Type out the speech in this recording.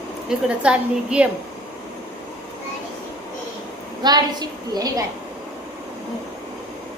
इकडं चालली गेम. गाडी शिकती आहे काय?